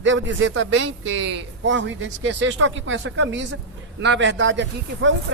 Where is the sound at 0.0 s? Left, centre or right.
Right.